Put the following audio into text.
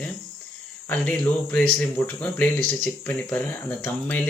Already low ப்ரைஸ்லேயும் போட்டிருக்கோம். ப்ளேலிஸ்ட்டை check பண்ணி பாருங்கள். அந்த தம்மையிலே.